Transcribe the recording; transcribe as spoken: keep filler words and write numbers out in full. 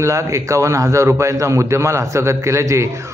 लाख एकावन्न हजार रुपयांचा मुद्देमाल हस्तगत केल्याचे.